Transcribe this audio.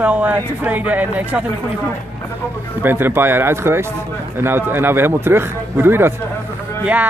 Wel tevreden en ik zat in een goede groep. Je bent er een paar jaar uit geweest en nou weer helemaal terug. Hoe doe je dat? Ja,